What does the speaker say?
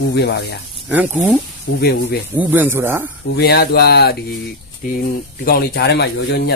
ဝူပင်ပါဗျာ။ ဟမ်ကူ ဝူပင်ဝူပင်။ ဝူပင်ဆိုတာ ဝူပင်ကသူကဒီကောင်လေးကြားထဲမှာရောရောညက်။